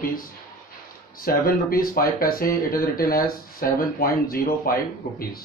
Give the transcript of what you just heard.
7 rupees 5 paise, it is written as 7.05 rupees.